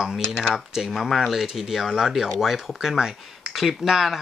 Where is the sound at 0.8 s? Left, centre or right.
Centre.